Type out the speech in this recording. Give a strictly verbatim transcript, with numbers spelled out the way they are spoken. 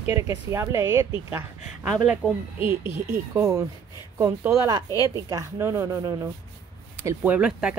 Quiere que si hable ética, hable con, y, y, y con, con toda la ética. No, no, no, no, no. El pueblo está